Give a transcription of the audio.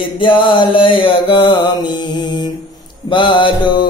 विद्यालयगामी बालो।